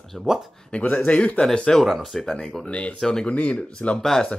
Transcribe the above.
Se, what? Niin kuin se ei yhtään edes seurannut sitä. Niin kuin, se on niin, sillä on päässä.